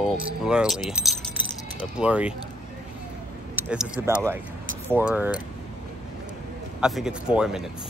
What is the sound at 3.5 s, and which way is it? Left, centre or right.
Speech, centre.